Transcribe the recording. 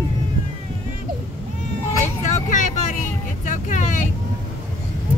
It's okay, buddy. It's okay.